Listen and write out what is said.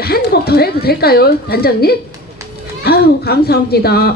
한 곡 더 해도 될까요, 단장님? 아유, 감사합니다.